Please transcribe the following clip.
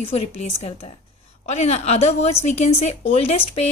FIFO replace करता है। और in other words we can say oldest पे।